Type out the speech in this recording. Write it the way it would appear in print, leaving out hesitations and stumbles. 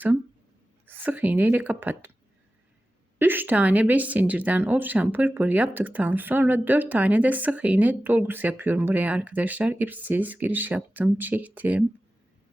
Sık iğne ile kapattım. 3 tane 5 zincirden oluşan pırpır yaptıktan sonra 4 tane de sık iğne dolgusu yapıyorum buraya arkadaşlar. İpsiz giriş yaptım, çektim.